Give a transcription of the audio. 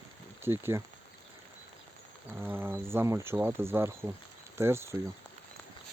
Тільки замульчувати зверху тирсою.